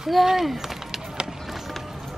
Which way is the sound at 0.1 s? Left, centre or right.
Centre.